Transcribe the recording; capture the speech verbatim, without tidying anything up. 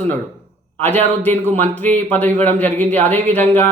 ఉన్నాడు. అజారుద్దీన్కు మంత్రి పదవి ఇవ్వడం జరిగింది. అదేవిధంగా.